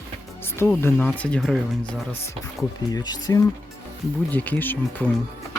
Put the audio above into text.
111 гривень зараз в копійочці. Будь-який шампунь.